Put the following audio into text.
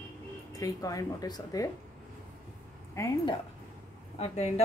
Three coin motifs are there, and at the end.